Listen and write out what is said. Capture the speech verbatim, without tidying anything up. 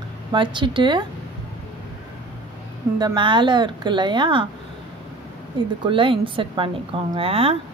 வச்சுட்டு இந்த மேலே இருக்கு இல்லையா, இதுக்குள்ளே இன்சர்ட் பண்ணிக்கோங்க.